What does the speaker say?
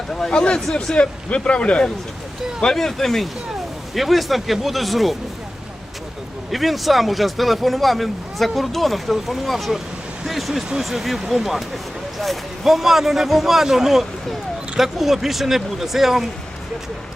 Але це все виправляється. Повірте мені. І висновки будуть зроблені. І він сам уже зтелефонував, він за кордоном телефонував, що десь щось хтось увів в оману. В оману, не в оману, ну такого більше не буде. Це я вам.